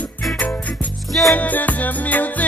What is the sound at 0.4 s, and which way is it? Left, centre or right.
Music, left.